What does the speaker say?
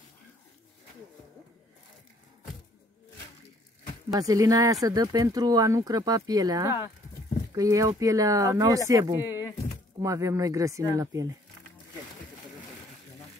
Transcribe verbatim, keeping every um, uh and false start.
Vaselina aia se dă pentru a nu crăpa pielea, Da. Că ei au pielea, n-au Au pielea sebum, foarte... cum avem noi grăsime Da. la piele.